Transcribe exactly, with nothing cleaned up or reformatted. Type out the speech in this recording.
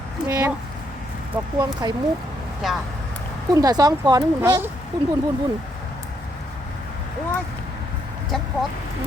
แมน บอกพวงไข่มุก จ้า คุณถ่ายซองก่อนนะคุณ เฮ้ย พุ่นพุ่นพุ่นพุ่น โอ้ยฉันขอ